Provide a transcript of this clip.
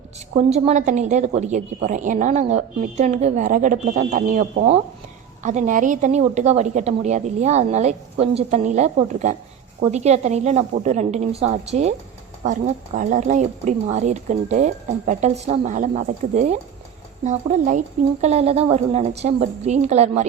கொஞ்சமான தண்ணியில் தான் இதை கொதிக்க வைக்க போகிறேன். ஏன்னா நாங்கள் மித்ரனுக்கு விறகடுப்பில் தான் தண்ணி வைப்போம். அது நிறைய தண்ணி ஒட்டுக்கா வடிகட்ட முடியாது இல்லையா, அதனால கொஞ்சம் தண்ணியில் போட்டிருக்கேன். கொதிக்கிற தண்ணியில் நான் போட்டு 2 நிமிஷம் ஆச்சு. பாருங்கள் கலர்லாம் எப்படி மாறி இருக்குன்ட்டு. பெட்டல்ஸ்லாம் மேலே மிதக்குது. நான் கூட லைட் பிங்க் கலரில் தான் வரும்னு நினச்சேன், but green colour மாதிரி.